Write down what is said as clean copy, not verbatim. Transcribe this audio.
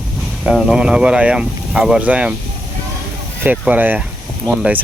কারণ তখন আবার আয়াম, আবার যায়াম ফেক পাড়ায়া মনটাই।